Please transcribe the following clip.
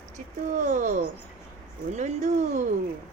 Chitu, ও Nandu.